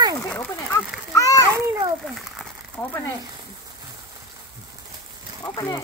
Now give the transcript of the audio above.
Okay, open it. I need to open. Open it. Open it.